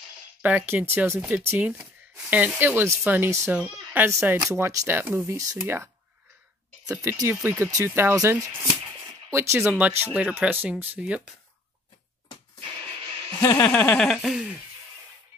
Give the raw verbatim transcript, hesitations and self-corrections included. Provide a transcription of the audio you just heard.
back in two thousand fifteen, and it was funny, so I decided to watch that movie, so yeah. The fiftieth Week of two thousand, which is a much later pressing, so yep.